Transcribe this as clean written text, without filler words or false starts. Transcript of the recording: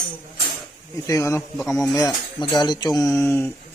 Ito yung ano, baka mamaya magalit yung